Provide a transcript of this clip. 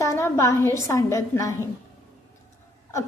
बाहेर सांडत नाही.